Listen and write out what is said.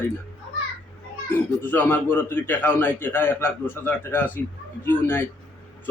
না। অথচ আমার ঘরের থেকে টেকাও নাই, টেকা 1,10,000 টাকা আছিল, এটিও নাই।